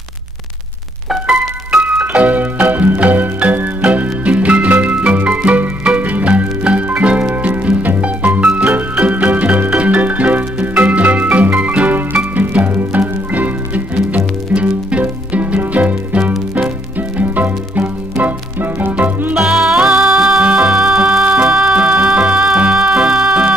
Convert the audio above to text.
Va.